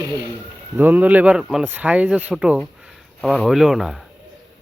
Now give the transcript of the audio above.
ধুন্দুল এবার মানে সাইজে ছোট, আবার হইলেও না।